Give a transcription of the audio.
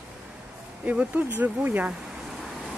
И вот тут живу я.